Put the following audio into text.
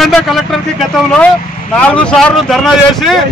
Collector కి గతంలో 4 సార్లు ధర్నా చేసి.